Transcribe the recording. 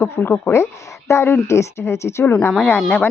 ফুলকো করে দারুণ টেস্ট হয়েছে। চলুন আমার রান্না।